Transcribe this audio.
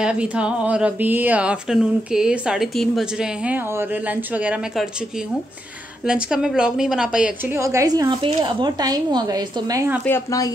भी था और अभी आफ्टरनून के 3:30 बज रहे हैं और लंच वगैरह मैं कर चुकी हूँ। लंच का मैं ब्लॉग नहीं बना पाई एक्चुअली। और गाइज़ यहाँ पे बहुत टाइम हुआ गाइज़, तो मैं यहाँ पे अपना।